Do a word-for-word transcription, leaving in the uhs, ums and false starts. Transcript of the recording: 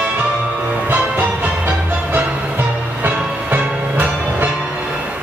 (no speech)